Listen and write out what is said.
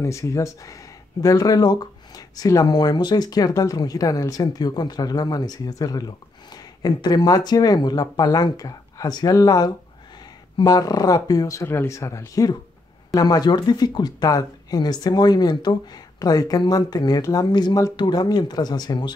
Manecillas del reloj. Si la movemos a izquierda, el dron girará en el sentido contrario a las manecillas del reloj. Entre más llevemos la palanca hacia el lado, más rápido se realizará el giro. La mayor dificultad en este movimiento radica en mantener la misma altura mientras hacemos